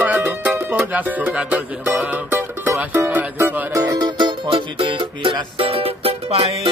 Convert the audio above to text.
Pão de açúcar dos irmãos, suas praias e florestas, fonte de inspiração. Pai.